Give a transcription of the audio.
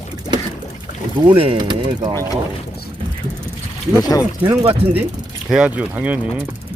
노네, 애가. 이거 조금 되는 것 같은데? 돼야죠, 당연히.